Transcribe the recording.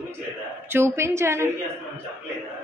చూపించాను.